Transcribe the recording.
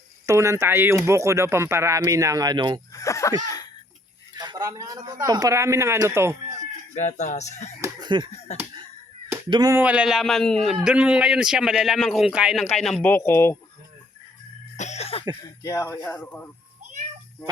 Tunan tayo yung buko daw pamparami ng ano. Pamparami ng ano to. Pamparami ng ano to. Gatas. Doon mo malalaman, doon mo ngayon siya malalaman kung kain ng kain ng boko. Kaya ako araw.